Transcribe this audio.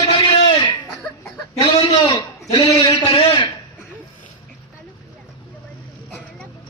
ಕೆಲವೊಂದು ಜನಗಳು ಹೇಳ್ತಾರೆ.